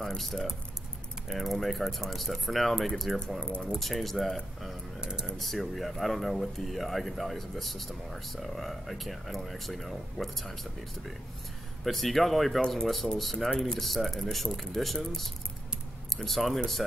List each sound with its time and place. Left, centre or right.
0.0 s speech: centre
3.3 s speech: centre
3.7 s speech: centre
5.0 s speech: centre
5.4 s speech: centre
11.8 s speech: centre